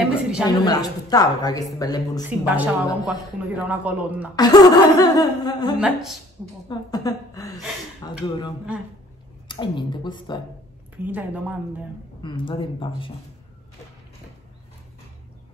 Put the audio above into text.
Sempre si dice Io non me l'aspettavo che queste belle Si baciava con qualcuno che era una colonna. Adoro. E niente, questo è. Finite le domande. Andate in pace.